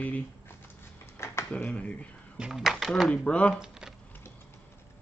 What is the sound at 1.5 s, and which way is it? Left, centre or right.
Speech, centre.